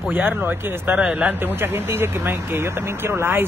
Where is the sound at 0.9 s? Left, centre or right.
Centre.